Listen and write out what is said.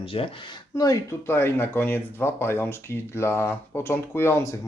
No i tutaj na koniec dwa pajączki dla początkujących.